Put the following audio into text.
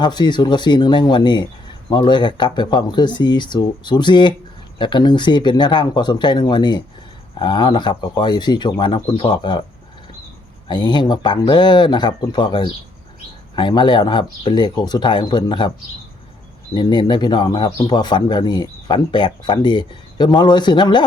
ครับ 40 กับ 41 ในงวดนี้หมอรวยก็กลับไปพร้อมคือ 404 แล้วก็ 14 เป็นแนวทางพ่อสมชัยในงวดนี้ เอานะครับ ก็ขอให้เอฟซีโชคหมานนำคุณพ่อก็ให้เฮงๆ มาปังเด้อนะครับ คุณพ่อก็ให้มาแล้วนะครับ เป็นเลขโค้งสุดท้ายของเพิ่นนะครับ เน้นๆ เด้อพี่น้องนะครับ คุณพ่อฝันแบบนี้ ฝันแปลก ฝันดี จนหมอรวยซื้อนำแล้ว